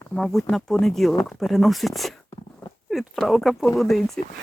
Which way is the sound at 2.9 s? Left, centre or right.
Centre.